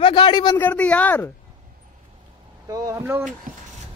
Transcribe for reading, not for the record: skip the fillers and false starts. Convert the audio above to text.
मैं गाड़ी बंद कर दी यार। तो हम लोग।